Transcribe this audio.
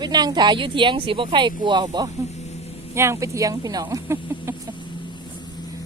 ไปนั่งถ่ายอยู่เถียงสิบ่ใครกลัวบ่ ย่างไปเถียงพี่น้อง